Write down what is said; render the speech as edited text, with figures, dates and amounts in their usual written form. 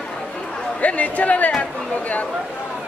ये नीचे ले यार तुम लोग यार।